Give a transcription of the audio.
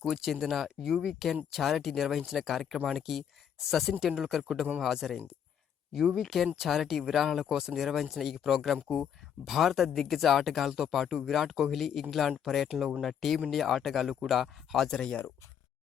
చెందిన యూవీకెన్ చారిటీ నిర్వహించిన కార్యక్రమానికి సచిన్ టెండూల్కర్ కుటుంబం హాజరైంది. యూవీకెన్ చారిటీ విరాళాల కోసం నిర్వహించిన ఈ ప్రోగ్రాంకు భారత దిగ్గజ ఆటగాళ్లతో పాటు విరాట్ కోహ్లీ, ఇంగ్లాండ్ పర్యటనలో ఉన్న టీమిండియా ఆటగాళ్లు కూడా హాజరయ్యారు.